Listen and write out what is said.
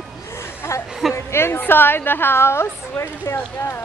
Inside the house. Where did they all go?